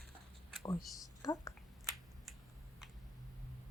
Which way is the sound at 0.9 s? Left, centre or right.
Centre.